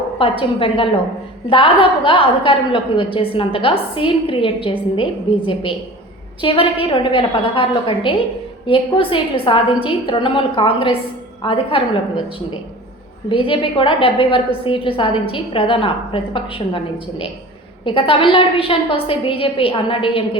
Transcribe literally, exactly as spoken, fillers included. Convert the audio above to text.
పశ్చిమ బెంగాల్లో దాదాపుగా అధికారంలోకి వచ్చేసినంతగా సీన్ క్రియేట్ చేసింది బీజేపీ. చివరికి రెండు వేల పదహారులో కంటే ఎక్కువ సీట్లు సాధించి తృణమూల్ కాంగ్రెస్ అధికారంలోకి వచ్చింది. బీజేపీ కూడా డెబ్బై వరకు సీట్లు సాధించి ప్రధాన ప్రతిపక్షంగా నిలిచింది. ఇక తమిళనాడు విషయానికి వస్తే బీజేపీ, అన్నాడీఎంకే.